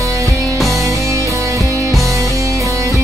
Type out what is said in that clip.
(no speech)